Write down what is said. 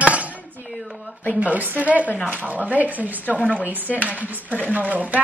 I'm gonna do like most of it, but not all of it, because I just don't want to waste it, and I can just put it in a little bag.